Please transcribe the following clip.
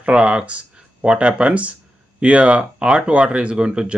What happens? Here hot water is going to